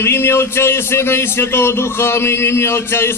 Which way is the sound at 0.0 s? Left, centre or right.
Left.